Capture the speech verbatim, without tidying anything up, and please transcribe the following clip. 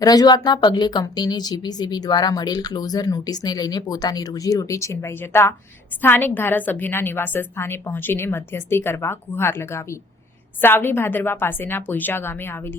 રજૂઆતના પગલે કંપનીને જીપીસીબી દ્વારા મળેલ ક્લોઝર નોટિસને લઈને પોતાની રોજીરોટી છીનવાઈ જતા સ્થાનિક ધારાસભ્યના નિવાસસ્થાને પહોંચીને મધ્યસ્થી કરવા ગુહાર લગાવી. સાવલી ભાદરવા પાસેના પોઈચા ગામે આવેલી.